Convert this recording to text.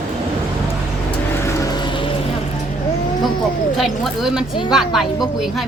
เบิ่งกว่ากูใช่นวดเอ้ยมันสีวาดไหวบ่กูเองให้